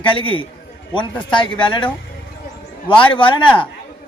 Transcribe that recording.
కలిగి ఉన్నత స్థాయికి వెళ్ళడం, వారి వలన.